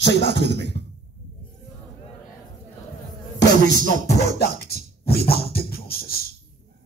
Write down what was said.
Say that with me. There is no product without a process.